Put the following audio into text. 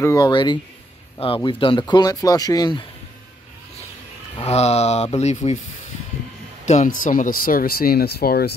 Through already. We've done the coolant flushing. I believe we've done some of the servicing as far as